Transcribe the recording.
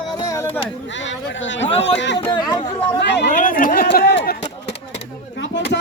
কাপড়।